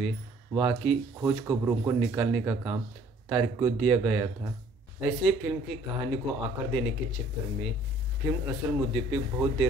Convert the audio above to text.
वहाँ की खोज खबरों को निकालने का काम तारिक को दिया गया था। ऐसे फिल्म की कहानी को आकार देने के चक्कर में फिल्म असल मुद्दे पे बहुत देर।